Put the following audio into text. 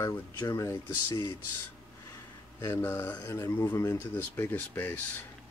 I would germinate the seeds and then move them into this bigger space.